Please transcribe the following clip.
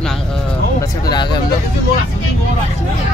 बस के अंदर आ गए हम लोग।